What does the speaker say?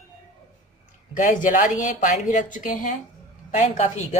Gas जला दिए, pan भी रख चुके हैं। पैन काफ़ी।